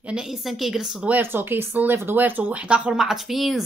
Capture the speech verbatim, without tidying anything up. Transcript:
يعني إنسان كيجلس في دويرتو، كيصلي في دويرتو، واحد آخر ما عرفت فين.